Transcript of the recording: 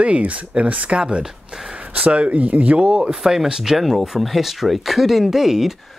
These in a scabbard. So your famous general from history could indeed